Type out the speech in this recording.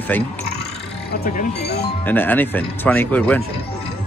Think. I'll take anything now. Innit, anything. 20 quid win.